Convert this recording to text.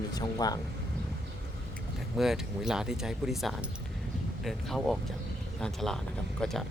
มีช่องว่าง แต่เมื่อถึงเวลาที่จะให้ผู้โดยสาร เดินเข้าออกจากชานชาลานะครับ ก็จะ